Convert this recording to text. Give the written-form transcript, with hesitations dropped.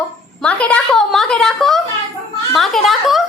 মাকে ডাকো, মাকে ডাকো, মাকে ডাকো।